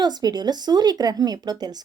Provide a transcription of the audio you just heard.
రోజు వీడియోలో సూర్యగ్రహణం ఎప్పుడో తెలుసు.